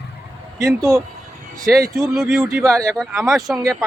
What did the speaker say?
কিন্তু সেই চুরলুবি ইউটিউবার এখন আমার সঙ্গে।